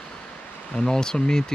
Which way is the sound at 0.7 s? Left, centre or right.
Centre.